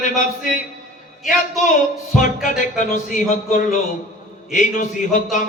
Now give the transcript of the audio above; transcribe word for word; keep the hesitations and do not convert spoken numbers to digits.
ভাবছি এত শর্টকাট একটা নসিহত করলো, এই নসিহত তো।